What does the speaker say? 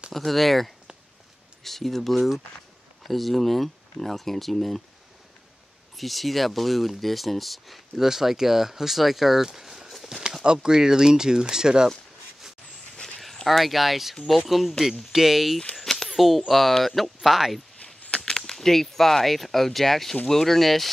Look at there. You see the blue? If I zoom in. No, I can't zoom in. If you see that blue in the distance, it looks like our upgraded lean-to set up. Alright guys, welcome to day 5. Day 5 of Jack's Wilderness.